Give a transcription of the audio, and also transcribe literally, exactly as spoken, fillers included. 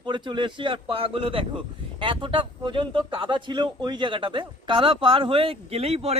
পরে চলে এসেছি। আর পা গুলো দেখো, এতটা পর্যন্ত কাদা ছিল ওই জায়গাটাতে, কাদা পার হয়ে গেলেই পরে।